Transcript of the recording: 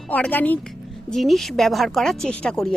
Organic জিনিস ব্যবহার করার চেষ্টা করি।